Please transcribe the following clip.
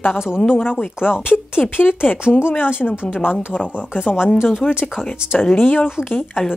나가서 운동을 하고 있고요. PT, 필테 궁금해하시는 분들 많더라고요. 그래서 완전 솔직하게 진짜 리얼 후기 알려드릴게요.